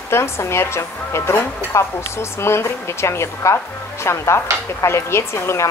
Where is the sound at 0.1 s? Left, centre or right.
Left.